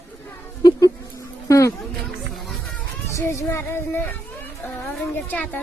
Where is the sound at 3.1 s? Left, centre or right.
Left.